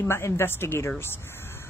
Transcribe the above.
Investigators.